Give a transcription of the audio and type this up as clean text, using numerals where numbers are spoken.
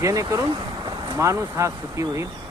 जेणेकरून माणूस हा सुखी होईल.